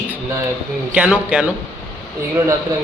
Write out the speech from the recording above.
না, একদমই। কেন কেন? এইগুলো না পেলে।